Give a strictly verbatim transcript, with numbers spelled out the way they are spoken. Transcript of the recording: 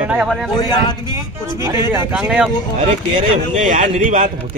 कोई आदमी कुछ भी कह दे, अरे कह रहे होंगे यार, मेरी बात होती।